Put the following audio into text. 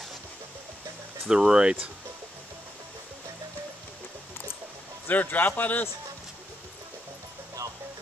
To the right. Is there a drop on this? No.